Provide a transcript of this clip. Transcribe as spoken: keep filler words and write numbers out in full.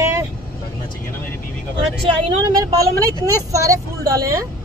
लगना चाहिए ना मेरी बीवी का बर्थडे। अच्छा, इन्होंने मेरे बालों में ना इतने सारे फूल डाले हैं।